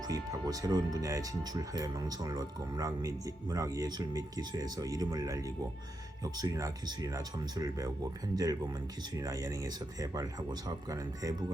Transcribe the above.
구입하고 새로운 분야에 진출하여 명성을 얻고 문학, 예술 및 기술에서 이름을 날리고 역술이나 기술이나 점수를 배우고 편재를 보면 기술이나 예능에서 대발하고 사업가는 대부가.